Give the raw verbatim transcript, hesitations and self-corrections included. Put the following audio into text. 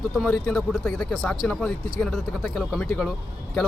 ಉತ್ತಮ ರೀತಿಯಿಂದ ಕೂಡಿರ್ತದೆ. ಇದಕ್ಕೆ ಸಾಕ್ಷಿ ಏನಪ್ಪ ಅಂದ್ರೆ ಇತ್ತೀಚೆಗೆ ನಡೆದಿರ್ತಕ್ಕಂಥ ಕೆಲವು ಕಮಿಟಿಗಳು, ಕೆಲವು.